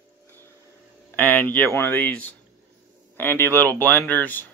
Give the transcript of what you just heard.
And you get one of these handy little blenders.